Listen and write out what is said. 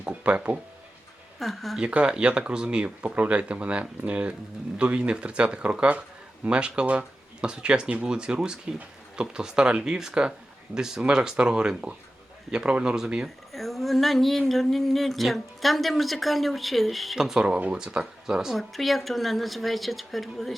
Пепу, яка, я так розумію, поправляйте мене, до війни в 30-х роках мешкала на сучасній вулиці Руській, тобто Стара Львівська, десь в межах Старого ринку. Я правильно розумію? Вона ні, ну, не там. Там, де музикальне училище. Танцорова вулиця, так, зараз. От, то як то вона називається тепер вулиця?